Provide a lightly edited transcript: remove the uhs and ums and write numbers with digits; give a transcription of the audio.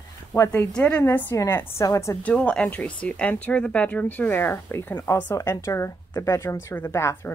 What they did in this unit, so it's a dual entry. So you enter the bedroom through there, but you can also enter the bedroom through the bathroom.